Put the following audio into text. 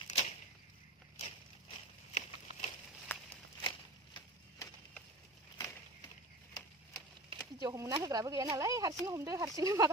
Video हमना होग्राबो गैया नालाय, हारसिंनो हमदो हारसिंनो माबा।